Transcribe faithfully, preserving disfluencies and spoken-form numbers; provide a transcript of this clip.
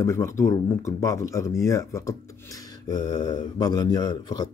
في مقدور ممكن بعض الأغنياء فقط، بعض الأغنياء فقط.